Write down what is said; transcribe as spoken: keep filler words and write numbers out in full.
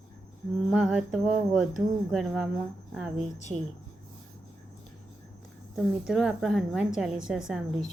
મહત્ત્વ વધુ ગણવામાં આવે છે. તો મિત્રો, આપણે હનુમાન ચાલીસા સાંભળીશું.